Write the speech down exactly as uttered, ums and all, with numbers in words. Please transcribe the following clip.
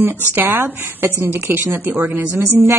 Stab, that's an indication that the organism is negative.